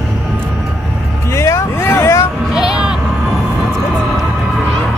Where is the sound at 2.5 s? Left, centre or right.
Centre.